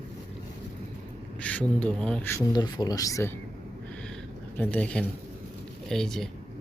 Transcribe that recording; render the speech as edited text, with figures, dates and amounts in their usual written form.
সুন্দর, অনেক সুন্দর ফুল আসছে। আপনি দেখেন, এই যে।